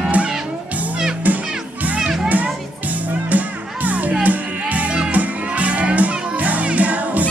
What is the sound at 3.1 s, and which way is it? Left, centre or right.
Music, right.